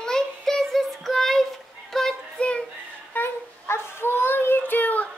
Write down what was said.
Click the subscribe button and before you do,